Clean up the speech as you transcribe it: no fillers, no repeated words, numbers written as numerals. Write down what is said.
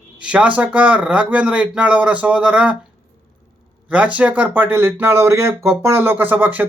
ಶಾಸಕ ರಾಘವೇಂದ್ರ ಇಟ್ನಾಳ್ ಅವರ ಸಹೋದರ ರಾಜಶೇಖರ್ ಪಾಟೀಲ್ ಇಟ್ನಾಳ್ ಅವರಿಗೆ ಕೊಪ್ಪಳ ಲೋಕಸಭಾ ಕ್ಷೇತ್ರ.